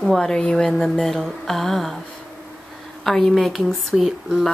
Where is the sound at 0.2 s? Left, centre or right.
Centre.